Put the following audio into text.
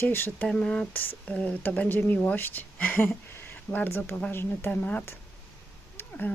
Dzisiejszy temat to będzie miłość. Bardzo poważny temat.